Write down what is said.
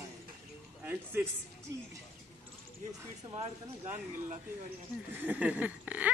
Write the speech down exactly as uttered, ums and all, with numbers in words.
And sixty. ये speed से मार था ना, जान मिल लाती गाड़ी।